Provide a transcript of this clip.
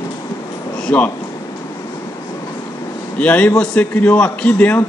J. E aí você criou aqui dentro.